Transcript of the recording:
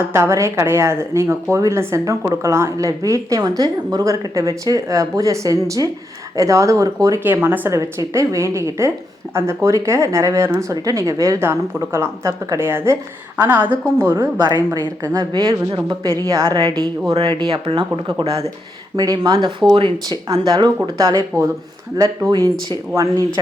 அது தவறே கிடையாது. நீங்கள் கோவிலில் சென்றும் கொடுக்கலாம், இல்லை வீட்லேயும் வந்து முருகர்கிட்ட வச்சு பூஜை செஞ்சு ஏதாவது ஒரு கோரிக்கையை மனசில் வச்சுக்கிட்டு வேண்டிக்கிட்டு அந்த கோரிக்கை நிறைவேறணும்னு சொல்லிட்டு நீங்கள் வேல் தானம் கொடுக்கலாம், தப்பு கிடையாது. ஆனால் அதுக்கும் ஒரு வரைமுறை இருக்குங்க. வேல் வந்து ரொம்ப பெரிய அரை அடி ஒரு அடி அப்படிலாம் கொடுக்கக்கூடாது. மீடியமாக அந்த 4 இன்ச்சு அந்த அளவு கொடுத்தாலே போதும். இல்லை 2 இன்ச்சு 1 இன்ச்சு.